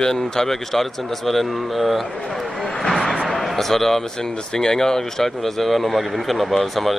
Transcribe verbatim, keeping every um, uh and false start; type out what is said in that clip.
Wir in Tiebreak gestartet sind, dass wir dann, äh, dass wir da ein bisschen das Ding enger gestalten oder selber nochmal gewinnen können, aber das haben wir.